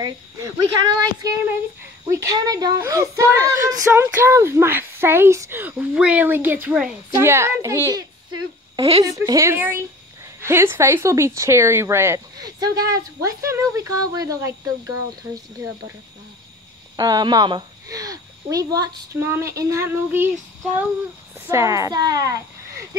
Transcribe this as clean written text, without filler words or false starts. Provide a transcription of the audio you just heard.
We kind of like scary movies. We kind of don't. But sometimes my face really gets red. Sometimes they get super, super scary. His face will be cherry red. So guys, what's that movie called where the girl turns into a butterfly? Mama. We watched Mama, and that movie is so sad.